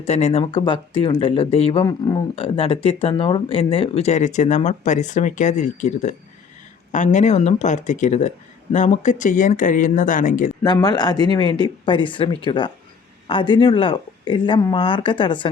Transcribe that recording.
തന്നെ നമുക്ക് ഭക്തിയുണ്ടല്ലോ, ദൈവം നടത്തി തന്നോളും എന്ന് വിചാരിച്ച് നമ്മൾ പരിശ്രമിക്കാതിരിക്കരുത്. അങ്ങനെ ഒന്നും പ്രാർത്ഥിക്കരുത്. നമുക്ക് ചെയ്യാൻ കഴിയുന്നതാണെങ്കിൽ നമ്മൾ അതിനുവേണ്ടി പരിശ്രമിക്കുക. അതിനുള്ള എല്ലാ മാർഗ തടസ്സങ്ങളും.